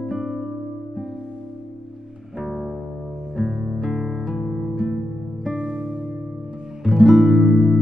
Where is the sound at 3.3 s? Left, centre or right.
Centre.